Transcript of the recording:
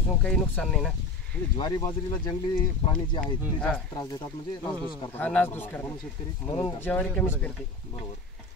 काही नुकसान नाही ना. म्हणजे ज्वारी बाजरीला जंगली प्राणी जे आहेत ते जास्त त्रास देतात, म्हणजे नासधूस करतात. हा, नासधूस करतात. म्हणून शेतकरी म्हणून ज्वारी कमीच पेरते. बरोबर.